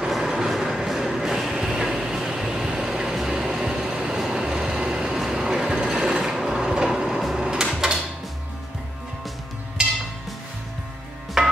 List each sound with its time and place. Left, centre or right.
0.0 s train: centre
7.2 s a sound: centre
11.4 s music: centre